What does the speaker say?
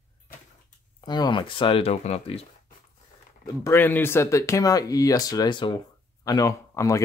Oh, I'm excited to open up these. The brand new set that came out yesterday, so I know I'm like